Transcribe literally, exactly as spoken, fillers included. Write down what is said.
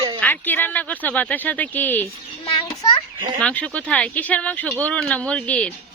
আর কি রান্না করছো ভাতের সাথে? কি? মাংস। মাংস কোথায়? কিসের মাংস, গরুর না মুরগির?